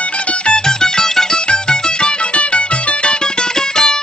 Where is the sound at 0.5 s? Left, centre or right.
Left.